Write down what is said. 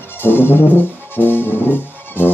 (no speech)